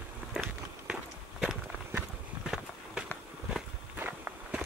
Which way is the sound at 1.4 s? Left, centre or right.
Centre.